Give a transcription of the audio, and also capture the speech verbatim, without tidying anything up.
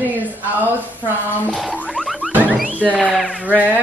Is out from the ref.